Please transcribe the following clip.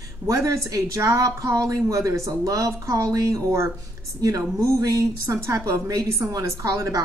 Whether it's a job calling, whether it's a love calling, or, you know, moving some type of, maybe someone is calling about